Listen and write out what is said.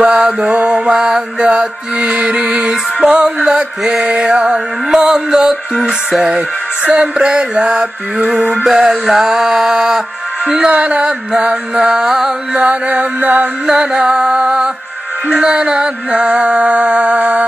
Domanda ti risponda che al mondo tu sei sempre la più bella. Na na na na na na na na na na na na.